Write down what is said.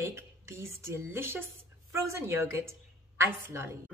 Make these delicious frozen yogurt ice lollies.